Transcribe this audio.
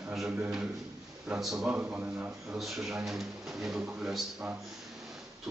Ażeby pracowały one nad rozszerzaniem Jego Królestwa.